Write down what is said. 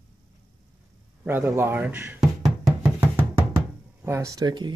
Rather large. Plastic. You